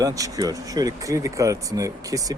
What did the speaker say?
Çıkıyor. Şöyle kredi kartını kesip